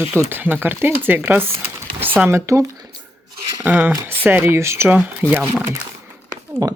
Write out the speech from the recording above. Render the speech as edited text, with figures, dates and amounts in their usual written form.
Тут на картинці якраз саме ту серію, що я маю. От.